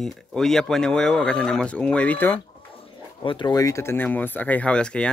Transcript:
Hoy día pone huevo, acá tenemos un huevito. Otro huevito tenemos, acá hay jaulas que ya.